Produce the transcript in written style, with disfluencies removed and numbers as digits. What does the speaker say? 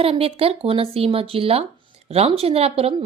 అంబేద్కర్ కోనసీమ జిల్లా రామచంద్రాపురం.